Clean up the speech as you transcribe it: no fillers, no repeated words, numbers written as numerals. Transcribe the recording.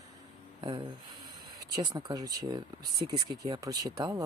Чесно кажучи, стільки, скільки я прочитала.